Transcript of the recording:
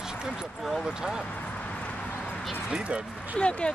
She comes up here all the time. He doesn't. Look at